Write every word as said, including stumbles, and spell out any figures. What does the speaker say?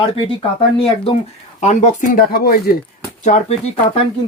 চার পেটি কাতান নিয়ে একদম আনবক্সিং দেখাবো। এই যে চার পেটি কাতান কিন্তু।